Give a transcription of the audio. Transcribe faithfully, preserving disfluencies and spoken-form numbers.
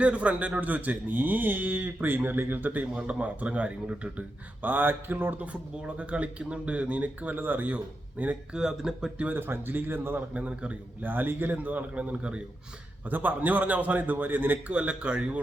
ഒരു ഫ്രണ്ട് എന്നോട് ചോദിച്ചേ, നീ ഈ പ്രീമിയർ ലീഗിലത്തെ ടീമുകളുടെ മാത്രം കാര്യങ്ങൾ ഇട്ടിട്ട് ബാക്കിയുള്ളിടത്തും ഫുട്ബോളൊക്കെ കളിക്കുന്നുണ്ട്, നിനക്ക് വല്ലതും അറിയോ? നിനക്ക് അതിനെപ്പറ്റി വല്ല ഫ്രഞ്ച് ലീഗിൽ എന്താ നടക്കണേന്ന് നിനക്കറിയോ? ലാ ലീഗിൽ എന്താ നടക്കണേന്ന് നിനക്കറിയോ? അത് പറഞ്ഞു പറഞ്ഞ അവസാനം ഇതുപോലെ നിനക്ക് വല്ല കഴിവുണ്ടോ?